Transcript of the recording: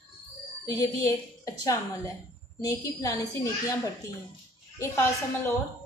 तो ये भी एक अच्छा अमल है। नेकी फैलाने से नेकियां बढ़ती हैं। एक ख़ास अमल और।